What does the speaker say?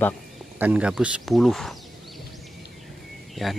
Bakan gabus 10 ya.